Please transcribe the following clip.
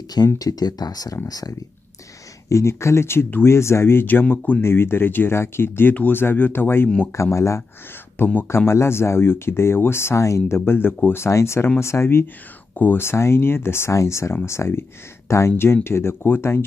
Secant theta سره مساوي. یعنی کله چې دوې زاویې جمع کو 90 درجې راکړي، دې دوو زاویو ته وایي مکمله. په مکمله زاویو کې د یوه sine د بل د cosine سره مساوي، cosine یې د sine سره مساوي، tangent یې د.